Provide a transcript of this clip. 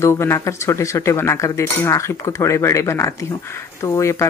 दो बनाकर छोटे छोटे बनाकर देती हूँ, आखिब को थोड़े बड़े बनाती हूँ। तो ये।